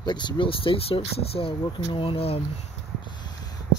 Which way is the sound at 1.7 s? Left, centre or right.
Left.